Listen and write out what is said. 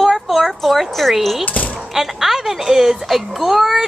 4443. And Ivan is a gorgeous.